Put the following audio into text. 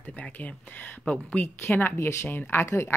Back in. But we cannot be ashamed. I